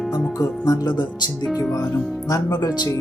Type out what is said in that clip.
നമുക്ക് നല്ലത് ചിന്തിക്കുവാനും നന്മകൾ.